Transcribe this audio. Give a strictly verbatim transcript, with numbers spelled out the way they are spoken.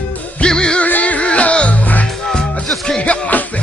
Give me a little love. I just can't help myself.